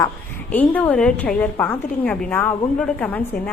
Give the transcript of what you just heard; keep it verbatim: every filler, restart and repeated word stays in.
இந்த ஒரு ட்ரெய்லர் பார்த்துட்டீங்க அப்படின்னா உங்களோட கமெண்ட்ஸ் என்ன?